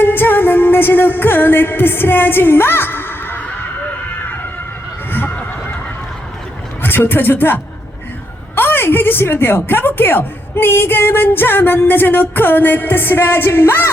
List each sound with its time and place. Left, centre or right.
0.0 s music: left
5.1 s a sound: left
6.8 s a woman's voice: left